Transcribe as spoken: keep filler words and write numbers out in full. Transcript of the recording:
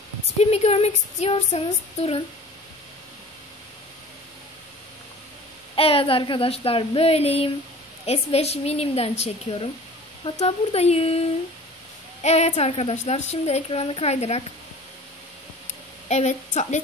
Tipimi görmek istiyorsanız durun. Evet arkadaşlar, böyleyim. S beş Mini'mden çekiyorum. Hatta buradayım. Evet arkadaşlar, şimdi ekranı kaydırak. Evet, tablet.